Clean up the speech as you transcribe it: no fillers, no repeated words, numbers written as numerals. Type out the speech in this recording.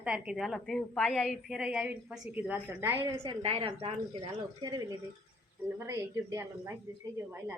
અત્યારે કીધું હાલો ભેહું પાઈ આવી, ફેરાઈ આવી. પછી કીધું આ તો ડાયરો છે ને ડાયરામાં જવાનું, કીધું હાલો ફેરવી લીધી અને વરાઈ ગયું ડેલો વાંચી થઈ ગયો વાયલા.